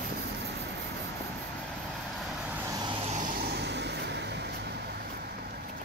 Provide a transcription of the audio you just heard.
(no speech)